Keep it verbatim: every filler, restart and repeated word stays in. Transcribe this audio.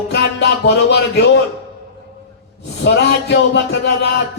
लोकांना बरोबर घेऊन स्वराज्य उभं करणारा.